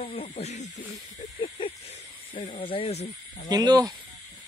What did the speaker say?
যাই আছো। কিন্তু।